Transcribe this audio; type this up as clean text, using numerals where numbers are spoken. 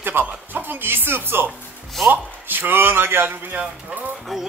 밑에 봐봐. 선풍기 있어 없어? 어? 시원하게 아주 그냥. 어?